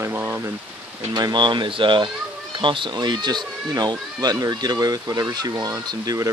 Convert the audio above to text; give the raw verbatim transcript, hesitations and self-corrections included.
My mom, and, and my mom is uh, constantly just, you know, letting her get away with whatever she wants and do whatever.